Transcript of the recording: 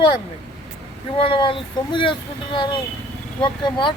ఇవాళ వాళ్ళు సొమ్ము చేసుకుంటున్నారు. ఒక్క మాట.